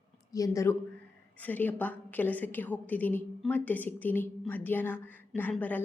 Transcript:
ಎಂದರು. ಸರಿಯಪ್ಪ, ಕೆಲಸಕ್ಕೆ ಹೋಗ್ತಿದ್ದೀನಿ, ಮತ್ತೆ ಸಿಗ್ತೀನಿ. ಮಧ್ಯಾಹ್ನ ನಾನು ಬರಲ್ಲ.